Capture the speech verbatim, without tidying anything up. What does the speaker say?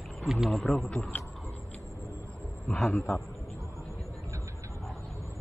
Mga bro, tuh. Mantap.